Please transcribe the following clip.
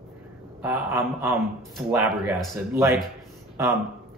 I'm flabbergasted. Like,